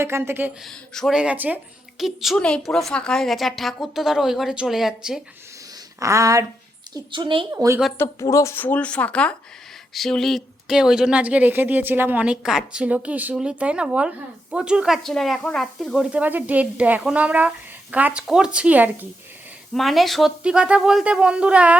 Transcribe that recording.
এখান থেকে সরে গেছে, কিচ্ছু নেই, পুরো ফাঁকা হয়ে গেছে। আর ঠাকুর তো ধরো ওই ঘরে চলে যাচ্ছে, আর কিচ্ছু নেই, ওই ঘর তো পুরো ফুল ফাঁকা। শিউলিকে ওই জন্য আজকে রেখে দিয়েছিলাম, অনেক কাজ ছিল কি শিউলি, তাই না বল? প্রচুর কাজ ছিল। আর এখন রাত্রির ঘড়িতে বাজে 1:30, এখনও আমরা কাজ করছি আর কি। মানে সত্যি কথা বলতে বন্ধুরা,